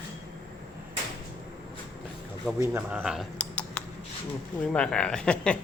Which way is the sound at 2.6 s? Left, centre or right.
Centre.